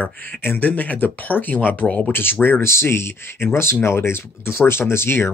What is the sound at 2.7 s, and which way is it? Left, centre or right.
Speech, left.